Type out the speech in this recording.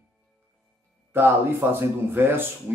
Tá ali fazendo um verso, um